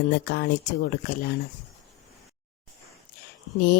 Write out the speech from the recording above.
കാണിച്ചു കൊടുക്കലാണ്. നീ.